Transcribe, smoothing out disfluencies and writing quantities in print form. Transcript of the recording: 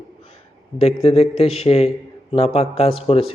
দেখতে দেখতে সে নাপাক কাজ করেছিল।